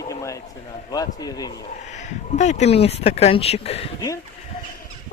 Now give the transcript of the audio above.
Має ціна 20 гривень. Дайте мені стаканчик. Один?